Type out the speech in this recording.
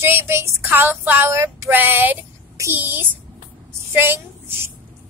String beans, cauliflower, bread, peas, string.